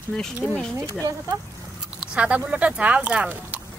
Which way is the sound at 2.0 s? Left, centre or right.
Centre.